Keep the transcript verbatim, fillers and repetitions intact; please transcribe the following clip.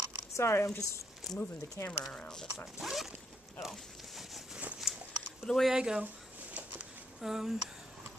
Sorry, I'm just moving the camera around. That's not at all. But away I go. Um.